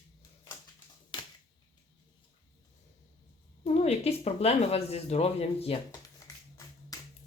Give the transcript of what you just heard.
Ну, якісь проблеми у вас зі здоров'ям є.